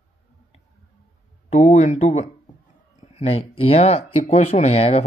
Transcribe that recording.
2 into नहीं, यहाँ equal to नहीं आएगा।